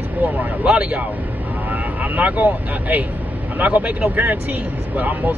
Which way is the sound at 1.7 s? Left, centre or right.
Right.